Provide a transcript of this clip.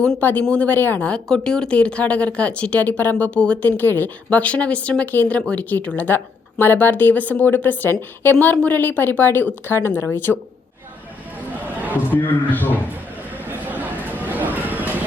June 13 വരെയാണ് കൊട്ടിയൂർ തീർത്ഥാടകർക്ക് ചിറ്റാരിപ്പറമ്പ് പൂവത്തിൻ കീഴിൽ ഭക്ഷണ വിശ്രമ കേന്ദ്രം ഒരുക്കിയിട്ടുള്ളത്. Malabar Devaswom board president MR Murali പരിപാടി ഉദ്ഘാടനം നിർവഹിച്ചു. കൊട്ടിയൂർ ഉത്സവം.